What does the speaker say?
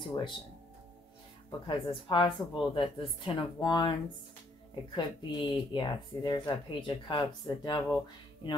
Intuition. Because it's possible that this Ten of Wands, it could be, yeah, see, there's that Page of Cups, the Devil.